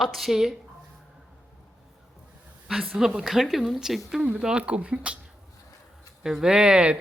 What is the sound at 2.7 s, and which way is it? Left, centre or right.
Speech, centre.